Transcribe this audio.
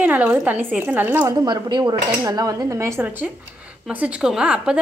நல்லா வந்து தண்ணி சேர்த்து நல்லா வந்து மறுபடியும் ஒரு டைம் நல்லா வந்து இந்த மேசர் வச்சு மசிச்சுக்கோங்க. அப்போ தான்.